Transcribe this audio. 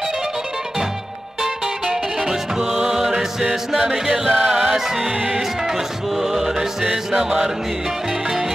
Πώς μπόρεσες να με γελάσεις, πώς μπόρεσες να μ' αρνηθείς.